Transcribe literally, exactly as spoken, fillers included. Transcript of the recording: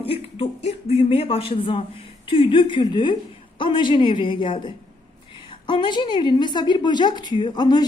İlk, ilk büyümeye başladığı zaman tüy döküldü, anajen evreye geldi. Anajen evrenin mesela bir bacak tüyü, anajen